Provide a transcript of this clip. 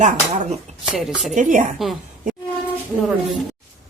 ஆறணும். சரி சரி. சரியா? இன்னொரு.